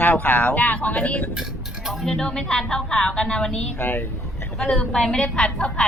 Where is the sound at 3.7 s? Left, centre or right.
Left.